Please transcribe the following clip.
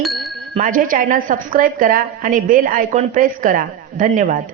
माझे channel subscribe करा आणि bell icon press करा. धन्यवाद.